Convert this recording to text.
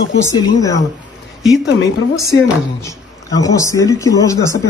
O conselhinho dela. E também pra você, né, gente? É um conselho que longe dessa pessoa.